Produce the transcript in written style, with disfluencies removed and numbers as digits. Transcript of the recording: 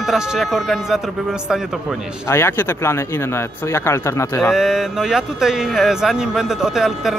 Teraz czy jako organizator byłbym w stanie to ponieść. A jakie te plany inne? Jaka alternatywa? No ja tutaj, zanim będę o tej alternatywie